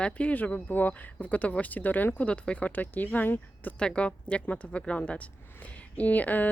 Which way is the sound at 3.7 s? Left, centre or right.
Left.